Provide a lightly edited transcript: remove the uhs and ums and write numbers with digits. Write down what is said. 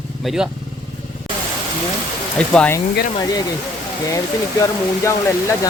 വരുക. അത് ഭയങ്കര മഴയായി. KFC മിക്കവാറും മൂഞ്ചാനുള്ള എല്ലാ.